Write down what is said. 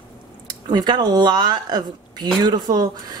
We've got a lot of beautiful